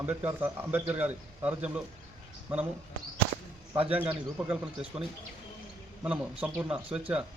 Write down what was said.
అంబేద్కర్ గారి సారథ్యంలో మనము రాజ్యాంగాన్ని రూపకల్పన చేసుకొని మనము సంపూర్ణ స్వేచ్ఛ.